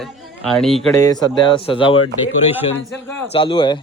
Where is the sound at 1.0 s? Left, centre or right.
Centre.